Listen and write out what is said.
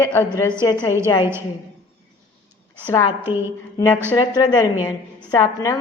અદૃશ્ય થઈ જાય છે. સ્વાતિ નક્ષત્ર દરમિયાન સ્થાપના.